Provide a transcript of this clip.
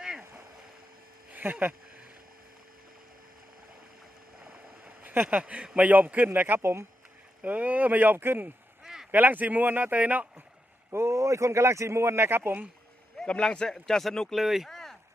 ไม่ยอมขึ้นนะครับผม เออ ไม่ยอมขึ้น กำลังสิม่วนเนาะเตยเนาะ โอ้ย คนกำลังสิม่วนนะครับผม กำลังจะสนุกเลย